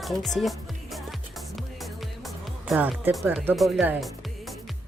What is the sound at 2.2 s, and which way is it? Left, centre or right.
Speech, centre.